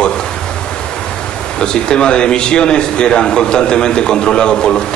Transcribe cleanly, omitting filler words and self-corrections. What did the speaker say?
Los sistemas de emisiones eran constantemente controlados por los